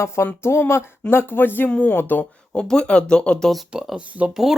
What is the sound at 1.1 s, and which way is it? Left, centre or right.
Speech, left.